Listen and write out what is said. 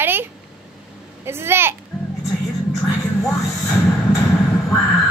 Ready? This is it. It's a hidden dragon warren. Wow.